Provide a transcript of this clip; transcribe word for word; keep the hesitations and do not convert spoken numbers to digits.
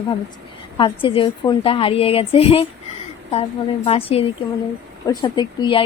ভাবছে ভাবছে যে ওর ফোনটা হারিয়ে গেছে। তারপরে মাসি এদিকে মানে ওর সাথে একটু ইয়ার।